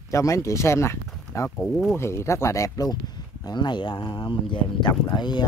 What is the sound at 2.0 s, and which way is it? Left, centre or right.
Speech, left.